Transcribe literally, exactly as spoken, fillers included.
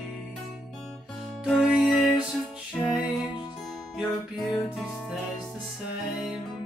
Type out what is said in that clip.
Though years have changed, your beauty stays the same.